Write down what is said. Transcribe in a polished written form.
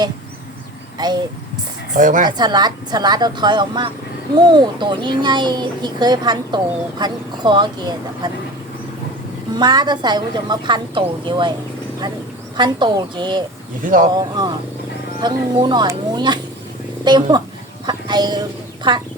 ไอ้ ถอยออกมา สลัดเอาถอยออกมา งูตัวใหญ่ๆที่เคยพันโตพันคอเกจะพันมาแตะใส่กูจะมาพันโตเกไว้พันโตเก อีกคือเรา อ๋อทั้งงูหน่อยงูใหญ่เต็มหมดไอ้พะ